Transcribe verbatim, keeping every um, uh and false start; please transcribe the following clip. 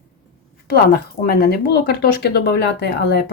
В планах у мене не було картошки додати, але